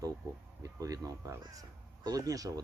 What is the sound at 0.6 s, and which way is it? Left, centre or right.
Speech, right.